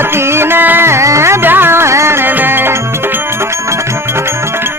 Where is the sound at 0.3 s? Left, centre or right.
Right.